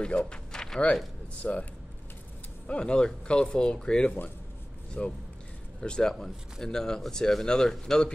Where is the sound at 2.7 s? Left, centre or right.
Centre.